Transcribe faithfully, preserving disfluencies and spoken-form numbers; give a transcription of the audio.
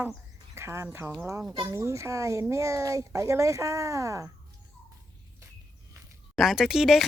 ข้ามท้องร่องตรงนี้ค่ะ เห็นไหมเอ่ย ไปกันเลยค่ะ หลังจากที่ได้